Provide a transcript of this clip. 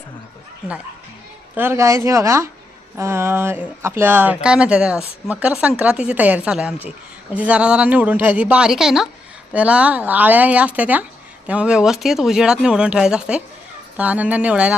नाही तर गायज, हे बघा, आपल्या काय म्हणतात त्याला, मकर संक्रांतीची तयारी चालू आहे आमची. म्हणजे जरा जरा निवडून ठेवायची. बारीक आहे ना, त्याला आळ्या हे असते त्या, त्यामुळे व्यवस्थित उजेडात निवडून ठेवायचं असते. तर अनन्या निवडायला.